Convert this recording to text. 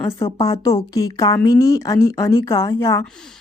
असं पाहतो की कामिनी आणि अनिका ह्या.